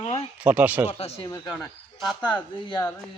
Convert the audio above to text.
হয়? পটাশের। পটাশিয়ামের কারণে। পাতা।